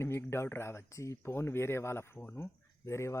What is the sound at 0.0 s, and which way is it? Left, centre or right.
Speech, left.